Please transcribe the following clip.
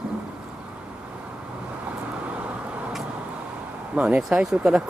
まあね、最初から。